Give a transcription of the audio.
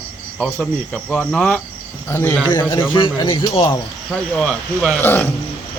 เอาสมีกับก่อนเนาะ อันนี้คืออ้อบ่ ใช่อ้อคือว่าเป็น